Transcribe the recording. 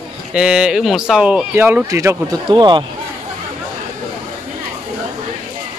Ê ư một sau yêu lúc chỉ cho của tôi tua.